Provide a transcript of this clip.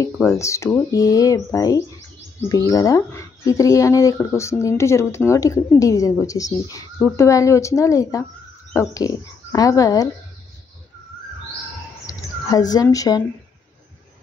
Equals to a by b కదా. ఈ 3 అనేది ఎక్కడికి వస్తుంది? ఇంటూ జరుగుతుంది కాబట్టి ఇక్కడ డివిజన్కి వచ్చేసింది. రూట్ వాల్యూ వచ్చిందా లేదా? Okay, our assumption.